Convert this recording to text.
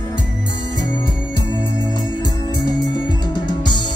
(no speech)